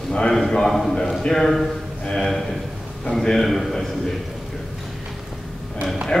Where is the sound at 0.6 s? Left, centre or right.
Centre.